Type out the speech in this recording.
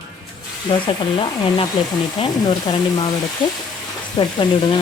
தோசைக்கல்லில் எண்ணெய் அப்ளை பண்ணிட்டேன். இன்னொரு கரண்டி மாவு எடுத்து ஸ்ப்ரெட் பண்ணி விடுங்க.